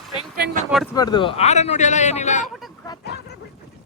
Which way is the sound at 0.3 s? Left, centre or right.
Right.